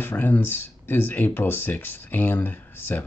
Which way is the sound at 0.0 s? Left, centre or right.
Left.